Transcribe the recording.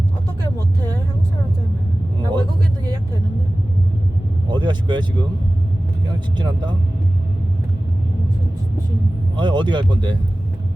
어떻게 못해? 한국 사람잖아. 나 외국인도 예약 되는데. 어디 가실 거야 지금? 그냥 직진한다? 무슨 직진. 아니, 어디 갈 건데?